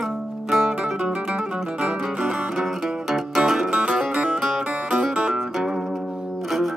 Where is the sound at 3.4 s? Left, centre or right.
Centre.